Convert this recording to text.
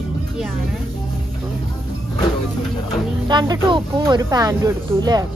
രണ്ട് ടോപ്പും ഒരു പാന്റും എടുത്തു അല്ലേ?